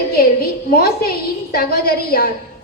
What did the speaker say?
கேள்வி, மோசேயின் சகோதரி யார்?